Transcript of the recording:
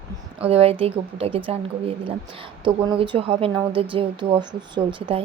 ওদের বাড়িতেই গপুটাকে চান করিয়ে দিলাম। তো কোনো কিছু হবে না, ওদের যেহেতু অসুখ চলছে তাই।